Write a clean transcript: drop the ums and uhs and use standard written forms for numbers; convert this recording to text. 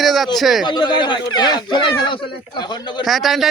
যাচ্ছে। হ্যাঁ, টাইম।